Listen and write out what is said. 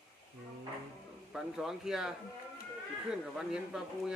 อืม ฝันสองเที่ย สิขึ้นกับฝันเห็นปลาปู